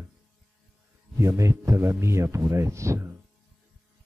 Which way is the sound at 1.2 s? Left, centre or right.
Right.